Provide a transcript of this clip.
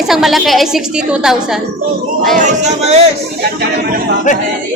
Isang malaki ay 62,000. Ayan.